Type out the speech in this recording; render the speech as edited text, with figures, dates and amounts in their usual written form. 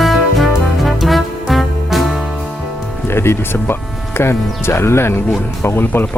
Jadi disebabkan jalan pun baru lepas-lepas.